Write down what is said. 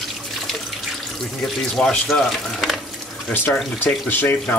We can get these washed up. They're starting to take the shape now.